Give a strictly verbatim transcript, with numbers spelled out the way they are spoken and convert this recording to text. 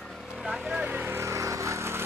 لگ رہا ہے۔